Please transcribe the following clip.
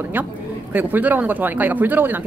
그리고 불 들어오는 거 좋아하니까 얘가 불 들어오진 않게.